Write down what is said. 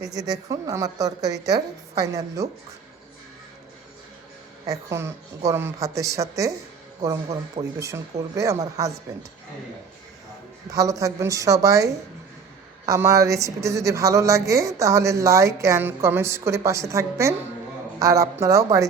এই যে দেখুন আমার তরকারিটার ফাইনাল লুক। এখন গরম ভাতের সাথে গরম গরম পরিবেশন করবে আমার হাজব্যান্ড। ভালো থাকবেন সবাই। আমার রেসিপিটা যদি ভালো লাগে তাহলে like and comments করে পাশে থাকবেন। আর আপনারাও বাড়ি।